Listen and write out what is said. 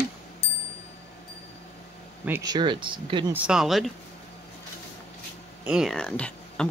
Make sure it's good and solid. And I'm